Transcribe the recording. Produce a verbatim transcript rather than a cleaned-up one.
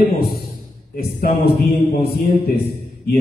Estamos bien conscientes. Y